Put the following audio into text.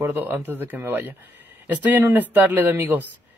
Antes de que me vaya. Estoy en un Starlet, amigos.